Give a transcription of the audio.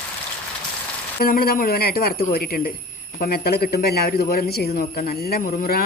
അപ്പോൾ നമ്മളിതാ മുഴുവനായിട്ട് വറുത്ത് കോരിയിട്ടുണ്ട്. അപ്പോൾ മെത്തൾ കിട്ടുമ്പോൾ എല്ലാവരും ഇതുപോലെ ഒന്ന് ചെയ്ത് നോക്കുക. നല്ല മുറുമുറാ.